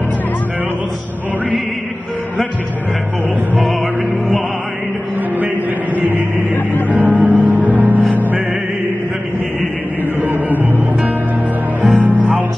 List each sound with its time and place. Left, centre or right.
5.9 s music: right
10.2 s music: right
11.8 s music: right